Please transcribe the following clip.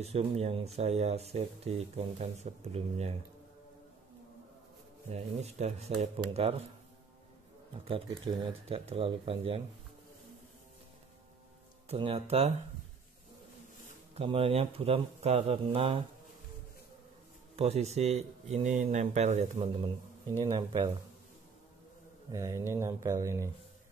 Zoom yang saya share di konten sebelumnya. Ya, ini sudah saya bongkar agar videonya tidak terlalu panjang. Ternyata kameranya buram karena posisi ini nempel ya teman-teman. Ini nempel ya, ini nempel ini.